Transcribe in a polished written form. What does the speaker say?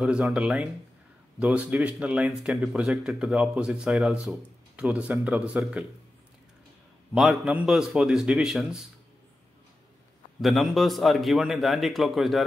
Horizontal line. Those divisional lines can be projected to the opposite side also through the center of the circle. Mark numbers for these divisions. The numbers are given in the anti-clockwise direction.